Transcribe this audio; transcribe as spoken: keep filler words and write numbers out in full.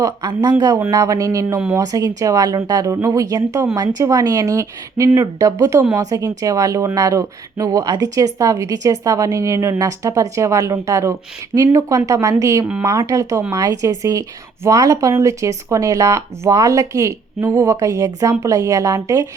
అందంగా ఉన్నావని నిన్ను మోసగించే వాళ్ళు ఉంటారు. నువ్వు ఎంతో మంచివాని అని నిన్ను డబ్బుతో మోసగించే వాళ్ళు ఉన్నారు. నువ్వు అది చేస్తావు, ఇది చేస్తావని నిన్ను నష్టపరిచే వాళ్ళు ఉంటారు. నిన్ను కొంతమంది మాటలతో మాయ చేసి వాళ్ళ పనులు చేసుకునేలా, వాళ్ళకి నువ్వు ఒక ఎగ్జాంపుల్ అయ్యేలా అంటే.